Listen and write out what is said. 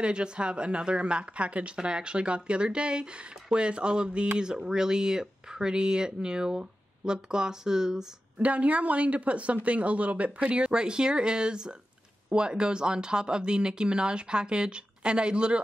I just have another MAC package that I actually got the other day with all of these really pretty new lip glosses. Down here I'm wanting to put something a little bit prettier. Right here is what goes on top of the Nicki Minaj package. And I